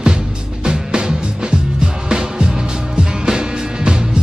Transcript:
(no speech)